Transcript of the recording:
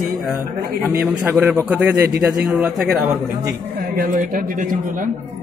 আমি এবং সাগরের পক্ষ থেকে যে ডিটাচিং রোলার থাকে রাবার কোটিং। জি। গেল এটা ডিটাচিং রোলার।